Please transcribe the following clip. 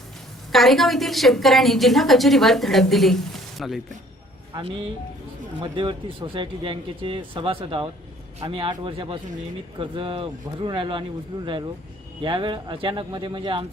कारेगाव येथील शेतकऱ्यांनी जिल्हा कचेरीवर धडक दिली. आले इथे. आम्ही मध्यवर्ती सोसायटी बँकेचे सभासद आहोत. आम्ही 8 वर्षापासून नियमित कर्ज भरून राहिलो आणि उचलून राहिलो. यावेळ अचानकमध्ये म्हणजे आमचं.